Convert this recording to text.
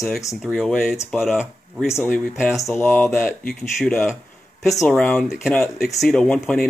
and 308s, but recently we passed a law that you can shoot a pistol round that cannot exceed a 1.8